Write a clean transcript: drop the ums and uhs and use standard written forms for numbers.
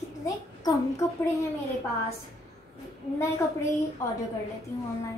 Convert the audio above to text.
कितने कम कपड़े हैं मेरे पास, नए कपड़े ही ऑर्डर कर लेती हूँ ऑनलाइन।